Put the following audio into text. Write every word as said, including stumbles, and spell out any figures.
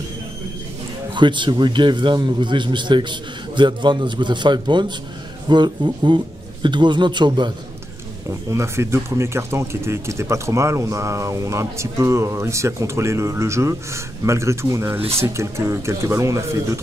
Which we gave them with these mistakes the advantage with the five points. Well, w- w- It was not so bad. On, on a fait deux premiers quart-temps qui étaient, qui étaient pas trop mal. On a, on a un petit peu réussi à contrôler le, le jeu. Malgré tout, on a laissé quelques, quelques ballons. On a fait deux.